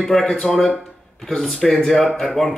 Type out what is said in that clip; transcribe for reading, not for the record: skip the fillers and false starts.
Brackets on it because it spans out at 1.